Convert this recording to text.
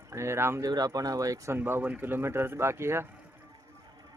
અને રામદેવરા પણ હવે 152 કિલોમીટર જ બાકી છે.